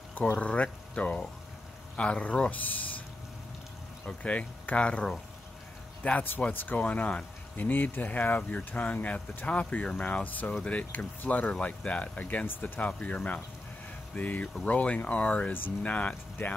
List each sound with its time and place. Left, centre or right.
0.1 s speech: left
4.0 s speech: left
6.0 s speech: left
6.8 s speech: left
7.5 s speech: left
10.2 s speech: left